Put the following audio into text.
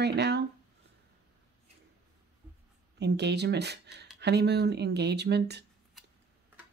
Right now. Engagement, honeymoon engagement.